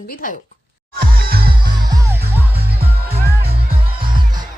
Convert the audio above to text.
বিধায়ক।